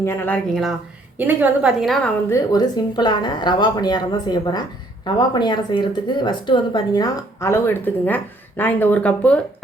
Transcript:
நல்லா இருக்கீங்களா? இன்றைக்கி வந்து பார்த்திங்கன்னா நான் வந்து ஒரு சிம்பிளான ரவா பணியாரம் தான் செய்ய போகிறேன். ரவா பணியாரம் செய்கிறதுக்கு ஃபஸ்ட்டு வந்து பார்த்திங்கன்னா அளவு எடுத்துக்கோங்க. நான் இந்த ஒரு கப்பு